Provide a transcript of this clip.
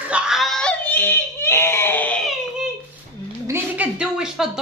بنيتي كدوش في.